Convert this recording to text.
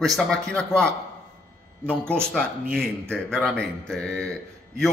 Questa macchina qua non costa niente, veramente. Io